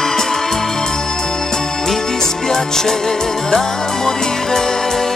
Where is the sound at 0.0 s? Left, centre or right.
Centre.